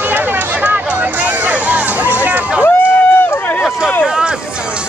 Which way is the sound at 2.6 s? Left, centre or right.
Left.